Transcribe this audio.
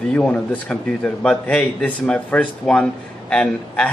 Review on this computer, but hey, this is my first one and I